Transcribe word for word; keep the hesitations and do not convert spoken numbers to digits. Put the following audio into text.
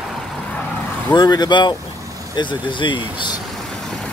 Worried about is a disease.